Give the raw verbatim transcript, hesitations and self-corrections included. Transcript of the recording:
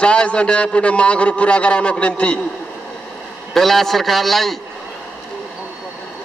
जायज र न्यायपूर्ण मागहरू पूरा गराउनको निम्ति बेलायत सरकारलाई।